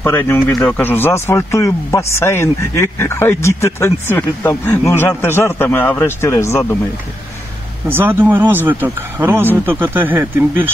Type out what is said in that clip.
Попередньому відео кажу, заасфальтую басейн і хай діти танцюють там. Ну, жарти жартами, а врешті-решт задуми які. Задуми розвиток ОТГ, тим більше.